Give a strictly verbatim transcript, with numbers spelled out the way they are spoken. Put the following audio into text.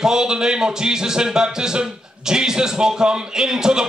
Call the name of Jesus in baptism, Jesus will come into the